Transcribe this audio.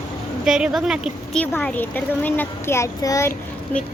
दरी बघ ना किती भारी आहे. तर तुम्ही नक्की या. जर मी.